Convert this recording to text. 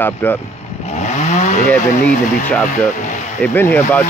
Chopped up. It had been needing to be chopped up. It been here about